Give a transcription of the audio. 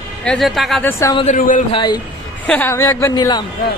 এই যে টাকা দিচ্ছে আমাদের রুবেল ভাই, আমি একবার নিলাম।